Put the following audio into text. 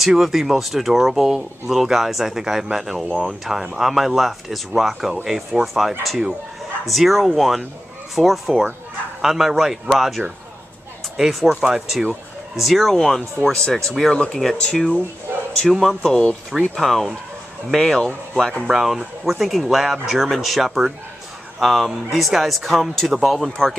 Two of the most adorable little guys I think I've met in a long time. On my left is Rocco, A4520144. On my right, Roger, A4520146. We are looking at two 2-month-old, 3-pound male, black and brown. We're thinking lab German Shepherd. These guys come to the Baldwin Park